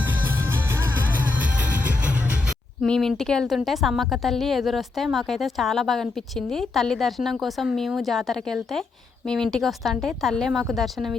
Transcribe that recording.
మేము ఇంటికి వెళ్తుంటే సమ్మక్క తల్లి ఎదురొస్తే మాకైతే చాలా బాగా అనిపించింది. తల్లి దర్శనం కోసం మేము జాతరకి వెళ్తే మేము ఇంటికి వస్తుంటే తల్లే మాకు దర్శనం.